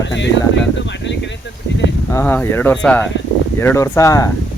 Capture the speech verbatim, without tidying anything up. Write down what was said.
ಯಾಕಂದ್ರೆ ಇಲ್ಲ ಅಂತ. ಹಾಂ ಹಾಂ ಎರಡು ವರ್ಷ, ಎರಡು ವರ್ಷ.